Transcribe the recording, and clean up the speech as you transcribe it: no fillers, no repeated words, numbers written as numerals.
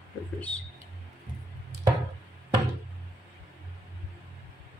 Reverse.